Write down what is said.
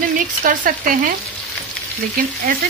Mix कर सकते हैं, लेकिन ऐसे।